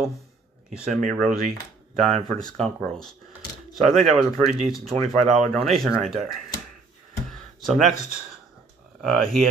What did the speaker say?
He sent me a Rosie dime for the skunk rolls. So I think that was a pretty decent $25 donation right there. So next, he